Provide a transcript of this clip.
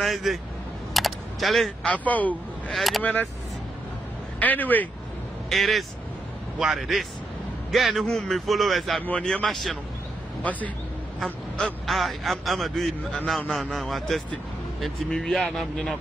Nice day. Charlie, afa o adwuma na. Anyway, it is what it is. Girl ne hu me followers a me wɔ nneɛma hyɛ no. Ɔse I'm a do it now now now. I test it. Nti me wie a na me ne.